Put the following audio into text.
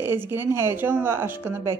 Ezgi'nin heyecanla aşkını bekliyor.